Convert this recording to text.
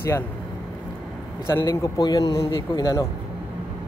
Yan. Isang linggo po yun hindi ko inano.